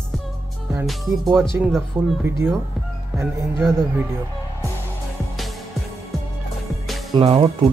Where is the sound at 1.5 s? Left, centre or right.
Centre.